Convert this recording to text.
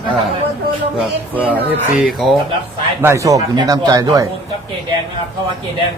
เบอร์โทรลง เผื่อ FC เขา ได้โชคจะมีน้ำใจด้วย กับเจแดงนะครับเพราะว่าเจแดง